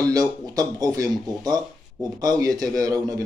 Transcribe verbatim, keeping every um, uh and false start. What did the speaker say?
وطبقوا فيهم الكوطه وبقاو يتبارون.